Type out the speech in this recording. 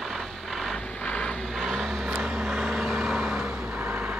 (no speech)